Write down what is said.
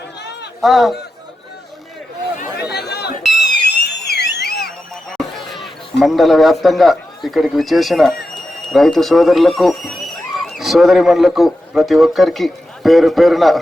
మండల వ్యాప్తంగా ఇక్కడికి విచ్చేసిన రైతు సోదరులకు, సోదరిమణులకు ప్రతి ఒక్కరికి పేరు పేరున.